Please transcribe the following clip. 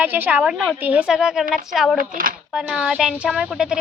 अशी आवड नव्हती, हे सगळं करण्याची आवड होती, पण त्यांच्यामुळे कुठेतरी.